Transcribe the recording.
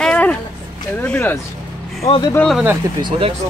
Έλα. Δεν πειράζει. Ω, δεν πρόλαβε να χτυπήσει, εντάξει.